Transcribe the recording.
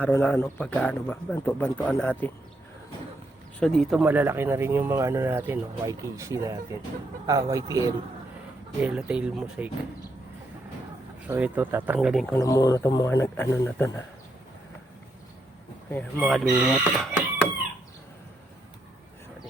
Araw na ano, pagka ano ba, banto-bantoan natin. So dito malalaki na rin yung mga ano natin, no, YKC natin. Ah, YTM, Yellowtail Mosaic. So ito, tatanggalin ko na muna itong mga nag ano na to na. Ayan, mga lumot. So,